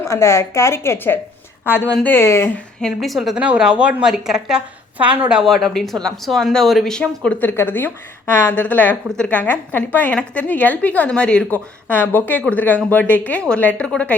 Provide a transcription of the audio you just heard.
அந்த கேரிகேச்சர் அது வந்து எப்படி சொல்கிறதுனா ஒரு அவார்ட் மாதிரி, கரெக்டாக ஃபேனோட அவார்டு அப்படின்னு சொல்லலாம். ஸோ அந்த ஒரு விஷயம் கொடுத்துருக்கிறதையும் அந்த இடத்துல கொடுத்துருக்காங்க. கண்டிப்பாக எனக்கு தெரிஞ்சு எல்பிக்கும் அந்த மாதிரி இருக்கும். பொக்கே கொடுத்துருக்காங்க பர்த்டேக்கு, ஒரு லெட்டர் கூட.